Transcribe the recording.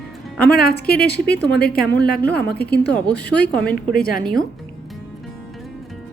আমার আজকের রেসিপি তোমাদের কেমন লাগলো আমাকে কিন্তু অবশ্যই কমেন্ট করে জানিও।